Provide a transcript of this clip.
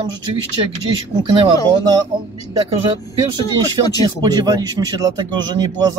Rzeczywiście gdzieś umknęła, bo jako że pierwszy dzień świąt nie spodziewaliśmy się, dlatego że nie była.